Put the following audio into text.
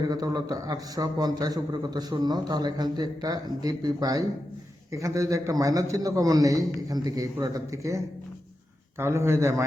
কত বলতো? 850, উপরে কত? শূন্য। তাহলে এখান থেকে একটা ডিপি পাই। এখান থেকে যদি একটা মাইনাস চিহ্ন কমন নেই এখান থেকে, এই পুরোটার থেকে, তাহলে হয়ে যায়।